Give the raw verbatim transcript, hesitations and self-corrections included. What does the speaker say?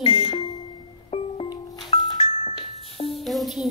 Routine.